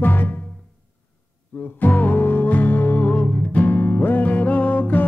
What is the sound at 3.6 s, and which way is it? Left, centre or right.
Music, left.